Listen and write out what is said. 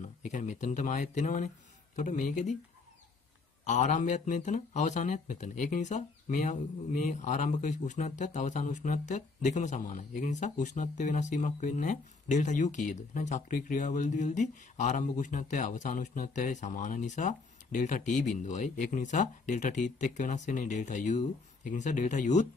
ඒ කියන්නේ මෙතනටම ආයෙත් එනවනේ. එතකොට මේකෙදි ආරම්භයත් මෙතන අවසානයත් මෙතන. ඒක නිසා මේ ආරම්භක උෂ්ණත්වයත් අවසාන උෂ්ණත්වයත් දෙකම සමානයි. ඒක නිසා උෂ්ණත්වය වෙනස් වීමක් වෙන්නේ නැහැ. ඩෙල්ටා U කීයද? එහෙනම් චක්‍රීය ක්‍රියාවලියේදී ආරම්භක උෂ්ණත්වය අවසාන උෂ්ණත්වයයි සමාන නිසා ඩෙල්ටා T බිඳුවයි. ඒක නිසා ඩෙල්ටා T එක්ක වෙනස් වෙන්නේ ඩෙල්ටා U. ඒක නිසා ඩෙල්ටා U.